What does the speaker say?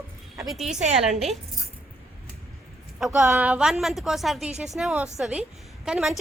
అవి తీసేయాలండి. ఒక 1 మంత్కి ఒకసారి తీసేసినా వస్తుంది. కానీ మంచి.